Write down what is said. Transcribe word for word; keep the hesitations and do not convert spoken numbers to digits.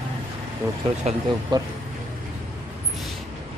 तो चलो चलते ऊपर।